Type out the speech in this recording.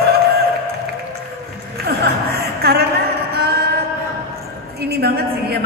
Karena ini banget sih ya.